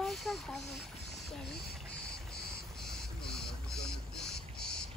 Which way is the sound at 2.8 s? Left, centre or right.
Centre.